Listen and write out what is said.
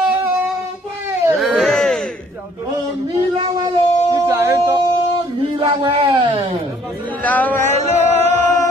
Hey. Oh, Milawelo. Milawɛ. Milawelo.